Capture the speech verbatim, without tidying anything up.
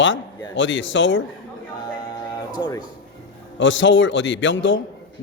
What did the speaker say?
Yes. 어디? 서울? Uh, tourist. 어, 서울 어디? 명동?